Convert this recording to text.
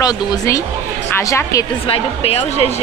Produzem as jaquetas, vai do P ao GG.